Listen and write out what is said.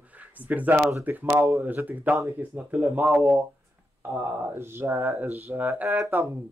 Stwierdzają, że tych danych jest na tyle mało, że tam.